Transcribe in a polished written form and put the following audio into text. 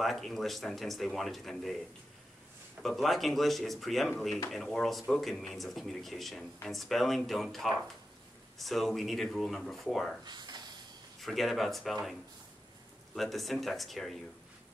Black English sentence they wanted to convey. But Black English is preeminently an oral spoken means of communication, and spelling don't talk. So we needed rule number 4. Forget about spelling. Let the syntax carry you.